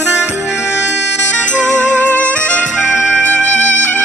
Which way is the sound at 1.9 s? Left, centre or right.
Left.